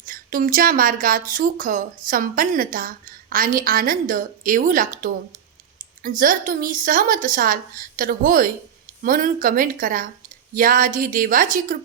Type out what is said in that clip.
तुमच्या मार्गात सुख, संपन्नता आणि आनंद येऊ लागतो. जर तुम्ही सहमत असाल तर होय म्हणून कमेंट करा. याआधी देवाची कृपा.